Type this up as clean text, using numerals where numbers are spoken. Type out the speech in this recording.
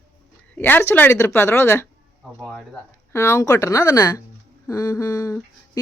ಯಾರು ಚಲೋ ಆಡಿದ್ರಪ್ಪ ಅದ್ರೊಳಗೆ? ಒಬ್ಬ ಆಡಿದ. ಹಾಂ, ಅವ್ನು ಕೊಟ್ರನ ಅದನ್ನ? ಹ್ಞೂ.